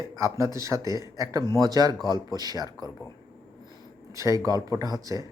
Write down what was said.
আপনাদের সাথে একটা মজার গল্প শেয়ার করব। সেই গল্পটা হচ্ছে।